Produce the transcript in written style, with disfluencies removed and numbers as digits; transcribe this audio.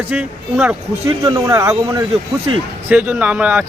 উনার খুশির জন্য, ওনার আগমনের যে খুশি, সেই জন্য আমরা আজ।